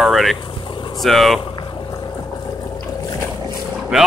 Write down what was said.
Already. So, no,